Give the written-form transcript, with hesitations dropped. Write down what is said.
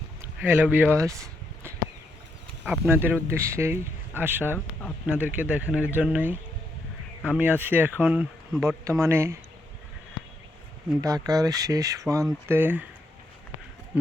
Hello viewers, আপনাদের উদ্দেশ্যেই আসা, আপনাদেরকে দেখানোর জন্যই আমি আছি এখন বর্তমানে ঢাকার শেষ প্রান্তে।